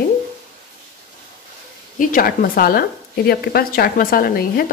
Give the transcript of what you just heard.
ये चाट मसाला, यदि आपके पास चाट मसाला नहीं है तो